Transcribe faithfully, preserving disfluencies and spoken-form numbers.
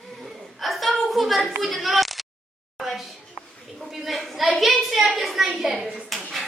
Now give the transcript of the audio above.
A z tobą, Hubert, pójdę do weź. I kupimy największe, jakie znajdziemy.